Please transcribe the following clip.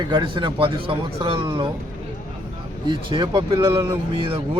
గడిచిన 10 సంవత్సరాలలో ఈ చేప పిల్లలను మీద.